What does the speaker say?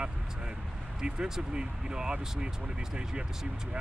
Athletes. And defensively, you know, obviously it's one of these things you have to see what you have.